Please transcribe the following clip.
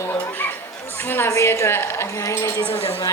ထွက်လာပြီးတဲ့အတွက်အများကြီးလည်းကျေးဇူးတင်ပါ။